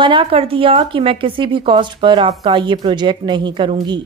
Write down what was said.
मना कर दिया कि मैं किसी भी कॉस्ट पर आपका ये प्रोजेक्ट नहीं करूंगी।